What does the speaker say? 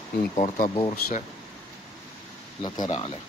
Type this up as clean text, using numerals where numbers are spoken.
Un portaborse laterale.